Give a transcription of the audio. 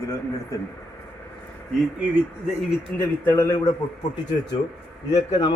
കിലോന്റെ അടുത്തുണ്ട്. ഈ വിത്തിന്റെ വിത്തുകളെല്ലാം ഇവിടെ പൊട്ടിച്ച് വെച്ചു. ഇതൊക്കെ.